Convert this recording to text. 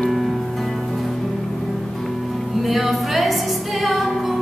Me ofreciste.